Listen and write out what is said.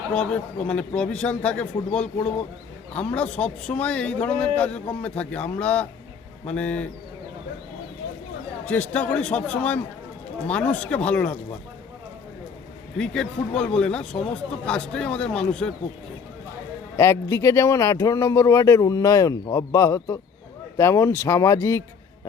মানে প্রভিশন থাকে ফুটবল করব। আমরা সবসময় এই ধরনের কাজকর্মে থাকি। আমরা মানে চেষ্টা করি সবসময় মানুষকে ভালো রাখবার। ক্রিকেট ফুটবল বলে না, সমস্ত কাজটাই আমাদের মানুষের পক্ষে। একদিকে যেমন 18 নম্বর ওয়ার্ডের উন্নয়ন অব্যাহত, তেমন সামাজিক।